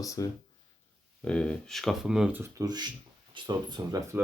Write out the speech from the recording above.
Şkafı mövcuddur. Kitab üçün rəflər.